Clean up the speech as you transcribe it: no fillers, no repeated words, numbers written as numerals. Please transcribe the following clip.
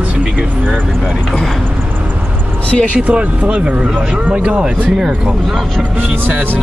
This would be good for everybody. See, I actually thought of everybody. My God, it's a miracle. She says.